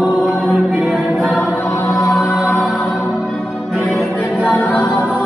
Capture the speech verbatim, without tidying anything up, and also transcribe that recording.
Piedad, el pecado.